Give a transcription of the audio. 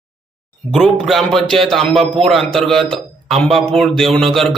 Group ग्रामपंचायत अंबापूर अंतर्गत अंबापूर देवनगर.